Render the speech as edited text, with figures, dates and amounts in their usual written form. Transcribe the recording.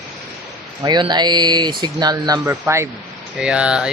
Ngayon ay signal number 5. Kaya.